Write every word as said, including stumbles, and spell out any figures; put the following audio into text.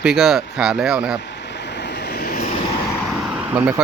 ปีก็ขาดแล้วนะครับ มันไม่ค่อย